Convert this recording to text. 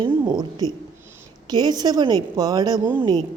மூர்த்தி. கேசவனை பாடவும் நீ.